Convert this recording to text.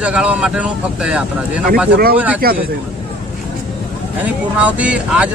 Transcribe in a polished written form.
જગાડવા માટેનું ફક્ત યાત્રા છે, એના પાછળ કોઈ રાજકીય હેતુ નથી. એની પૂર્ણાહુતિ આજ.